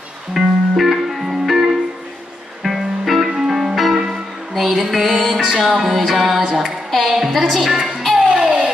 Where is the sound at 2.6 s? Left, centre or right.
Centre.